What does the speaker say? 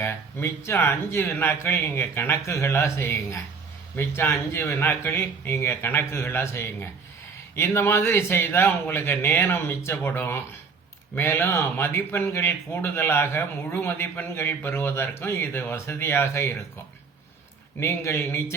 மிச்சம் 5 வினாக்கள் நீங்கள் கணக்குகளாக செய்யுங்க. மிச்சம் 5 வினாக்கள் நீங்கள் கணக்குகளாக செய்யுங்க. இந்த மாதிரி செய்தால் உங்களுக்கு நேரம் மிச்சப்படும். மேலும் மதிப்பெண்கள் கூடுதலாக முழு மதிப்பெண்கள் பெறுவதற்கும் இது வசதியாக இருக்கும். நீங்கள் நிச்சயம்.